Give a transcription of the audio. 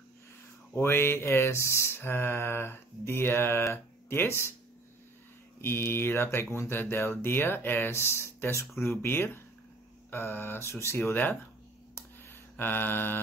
Hoy es día 10 y la pregunta del día es describir su ciudad.